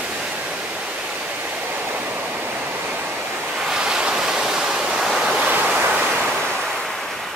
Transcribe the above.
(no speech)